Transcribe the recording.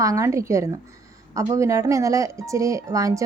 വാങ്ങാണ്ടിരിക്കുമായിരുന്നു. അപ്പോൾ വിനോട്ടൻ ഇന്നലെ ഇച്ചിരി വാങ്ങിച്ചു.